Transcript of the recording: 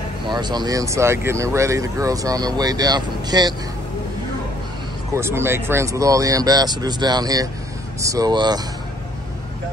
Mars on the inside getting it ready. The girls are on their way down from Kent. Of course, we make friends with all the ambassadors down here. So,